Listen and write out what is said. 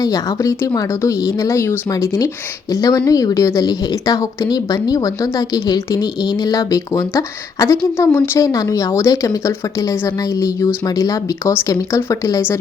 ಯಾವ ರೀತಿ ಮಾಡೋದು, ಏನೆಲ್ಲ ಯೂಸ್ ಮಾಡಿದ್ದೀನಿ ಎಲ್ಲವನ್ನೂ ಈ ವಿಡಿಯೋದಲ್ಲಿ ಹೇಳ್ತಾ ಹೋಗ್ತೀನಿ. ಬನ್ನಿ, ಒಂದೊಂದಾಗಿ ಹೇಳ್ತೀನಿ ಏನೆಲ್ಲ ಬೇಕು ಅಂತ. ಅದಕ್ಕಿಂತ ಮುಂಚೆ ನಾನು ಯಾವುದೇ ಕೆಮಿಕಲ್ ಫರ್ಟಿಲೈಸರ್ನ ಇಲ್ಲಿ ಯೂಸ್ ಮಾಡಿಲ್ಲ, because chemical fertiliser.